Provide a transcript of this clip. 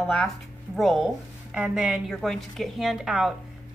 Last roll, and then you're going to hand out.